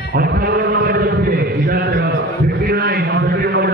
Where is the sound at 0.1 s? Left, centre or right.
Right.